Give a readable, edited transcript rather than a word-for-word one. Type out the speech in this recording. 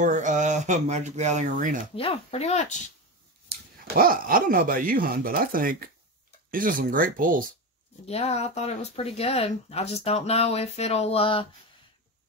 Magic the Gathering Arena. Yeah, pretty much. Well, I don't know about you, hun, but I think these are some great pulls. Yeah, I thought it was pretty good. I just don't know if it'll